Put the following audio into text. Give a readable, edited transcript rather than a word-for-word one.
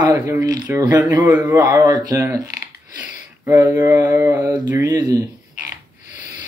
Halkan jooga nin waliba waxa waa keenay, waa adduunyadii.